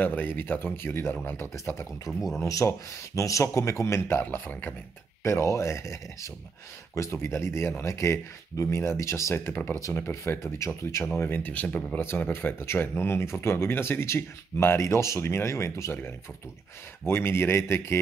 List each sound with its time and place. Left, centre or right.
0.0 s speech: left
2.0 s speech: centre
2.4 s speech: left
4.2 s speech: left
5.2 s speech: left
11.1 s speech: left
12.0 s speech: left
17.0 s speech: left